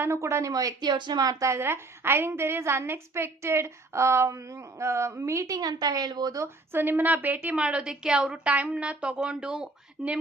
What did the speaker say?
ಕೂಡ ನಿಮ್ಮ ವ್ಯಕ್ತಿ ಯೋಚನೆ ಮಾಡ್ತಾ ಇದ್ದಾರೆ. I think there is unexpected meeting ಅಂತ ಹೇಳ್ಬೋದು. ಸೊ ನಿಮ್ಮನ್ನ ಭೇಟಿ ಮಾಡೋದಕ್ಕೆ ಅವರು ಟೈಮ್ನ ತಗೊಂಡು.